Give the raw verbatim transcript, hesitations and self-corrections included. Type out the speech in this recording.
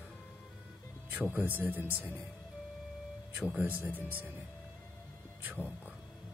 Çok özledim seni. Çok özledim seni. Çok.